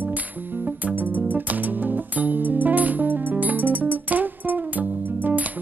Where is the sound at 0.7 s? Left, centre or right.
Right.